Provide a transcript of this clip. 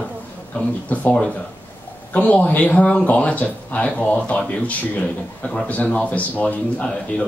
咁亦都 Florida。咁我喺香港咧就係一個代表處嚟嘅，一個 representative office。我已經喺度。